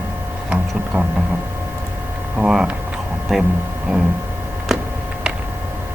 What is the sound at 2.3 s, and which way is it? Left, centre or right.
Speech, centre.